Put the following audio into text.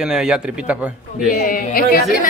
Tiene ya tripitas, pues. Bien. Es que